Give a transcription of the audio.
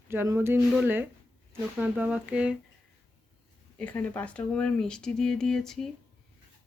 জন্মদিন বলে লোকনাথ বাবাকে এখানে 5 রকমের মিষ্টি দিয়ে দিয়েছি।